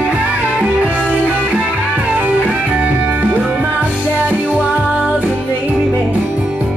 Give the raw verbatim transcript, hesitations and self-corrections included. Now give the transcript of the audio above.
Well, my daddy was a Navy man.